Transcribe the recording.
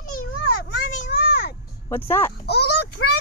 Mommy, look! Mommy, look! What's that? Oh, look!